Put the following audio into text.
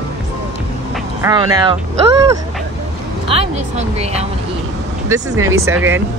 I don't know. Ooh. I'm just hungry. I want to eat. This is going to be so good.